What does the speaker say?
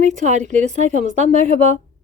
Yemek tarifleri sayfamızdan merhaba.